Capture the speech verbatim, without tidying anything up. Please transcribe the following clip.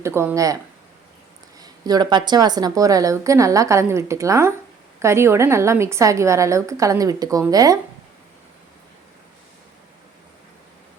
விட்டுக்கோங்க. இதோட பச்சை வாசனை போகிற அளவுக்கு நல்லா கலந்து விட்டுக்கலாம். கறியோட நல்லா மிக்ஸ் ஆகி வர அளவுக்கு கலந்து விட்டுக்கோங்க.